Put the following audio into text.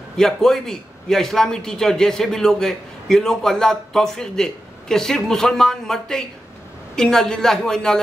या कोई भी या इस्लामी टीचर जैसे भी लोग हैं, ये लोगों को अल्लाह तौफीक दे कि सिर्फ मुसलमान मरते ही इन्ना लिल्लाहि व इन्ना।